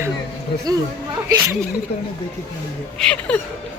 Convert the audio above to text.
Dress ಈ ಥರನೇ ಬೇಕಿತ್ತು ನನಗೆ.